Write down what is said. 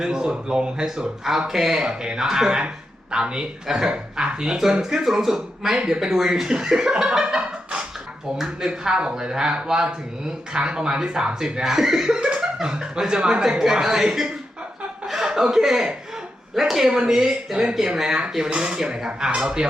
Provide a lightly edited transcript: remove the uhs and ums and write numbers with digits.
ขึ้นสุดลงให้สุด โอเค โอเคเนาะอ่ะงั้นตามนี้ อ่ะทีนี้ ส่วนขึ้นสุดลงสุดไหมเดี๋ยวไปดูเอง ผมนึกภาพออกเลยนะฮะว่าถึงครั้งประมาณที่ 30 นะฮะ มันจะมา มันจะเกิดอะไรขึ้นโอเค และเกมวันนี้จะเล่นเกมอะไรฮะ เกมวันนี้เล่นเกมอะไรครับ อ่ะเราเตรียม